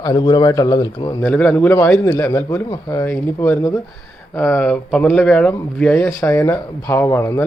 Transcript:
അനുകൂലമായിട്ടല്ല നിൽക്കുന്നത്. നിലവിൽ അനുകൂലമായിരുന്നില്ല, എന്നാൽ പോലും ഇനിയിപ്പോൾ വരുന്നത് 12-ലെ വ്യാഴം വ്യയശയന ഭാവമാണ്. എന്നാൽ